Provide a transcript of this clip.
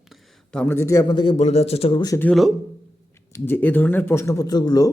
তো আমরা যেটি আপনাদেরকে বলে দেওয়ার চেষ্টা করব সেটি হলো যে এ ধরনের প্রশ্নপত্রগুলো।